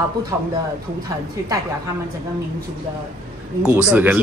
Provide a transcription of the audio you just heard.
不同的图腾去代表他们整个民族的故事跟。